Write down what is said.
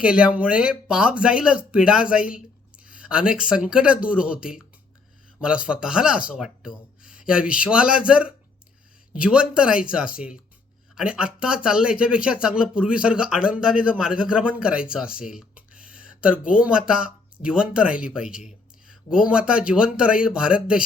केल्यामुळे पाप जाईलच, पीडा जाईल, अनेक संकटं दूर होतील. मला स्वतःला असं वाटतं, या विश्वाला जर जिवंत राहायचं असेल आणि आत्ता चाललं याच्यापेक्षा चांगलं पूर्वीसारखं आनंदाने जर मार्गक्रमण करायचं असेल तर गोमाता जिवंत राहिली पाहिजे. गोमाता जिवंत राहील, भारत देश.